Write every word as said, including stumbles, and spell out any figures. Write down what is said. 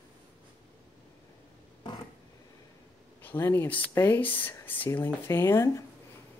Plenty of space, ceiling fan.